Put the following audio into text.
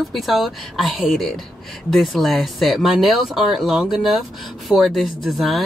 Truth be told, I hated this last set. My nails aren't long enough for this design.